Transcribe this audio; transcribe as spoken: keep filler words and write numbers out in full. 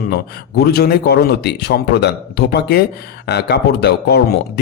গুরুজনে করণতি, সম্প্রদান। ধোপাকে কাপড় দাও, কর্ম।